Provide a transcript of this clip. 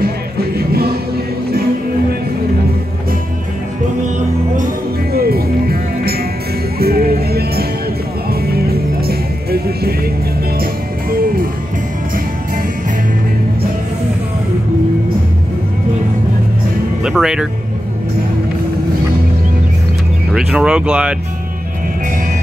Liberator. Original Road Glide.